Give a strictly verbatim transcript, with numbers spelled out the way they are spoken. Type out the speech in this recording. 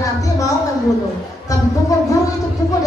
Berarti mau membunuh. Tapi pukul guru itu pukul.